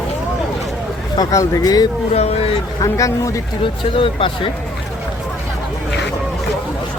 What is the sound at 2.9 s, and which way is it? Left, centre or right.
Speech, left.